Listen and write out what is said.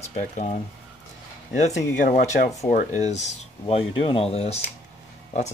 Back on. The other thing you got to watch out for is while you're doing all this, lots of